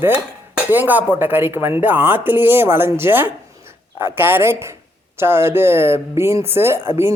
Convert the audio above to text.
தேங்காய் போட்ட கறிக்கு வந்து ஆற்றுலேயே வளைஞ்ச கேரட், இது பீன்ஸு.